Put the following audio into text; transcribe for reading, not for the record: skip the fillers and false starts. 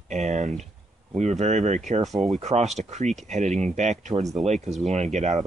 And we were very, very careful. We crossed a creek heading back towards the lake because we wanted to get out of the